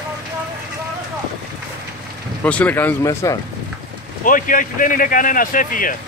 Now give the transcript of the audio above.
Πώς είναι, κανείς μέσα; Όχι, όχι, δεν είναι κανένας, έφυγε.